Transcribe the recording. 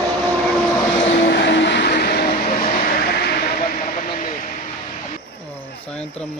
సాయంత్రం.